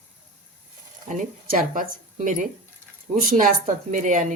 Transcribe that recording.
आणि 4-5 मिरे. उष्ण असतात मिरे आणि.